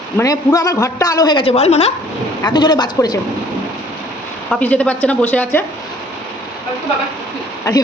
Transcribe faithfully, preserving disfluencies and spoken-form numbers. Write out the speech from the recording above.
মানে পুরো আমার ঘরটা আলো হয়ে গেছে বল মানা, এত জোরে বাজ পড়েছে। অফিস যেতে পারছে না, বসে আছে। আজকে।